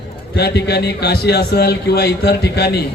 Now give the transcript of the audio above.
त्या ठिकाणी काशी असेल किंवा इतर ठिकाणी.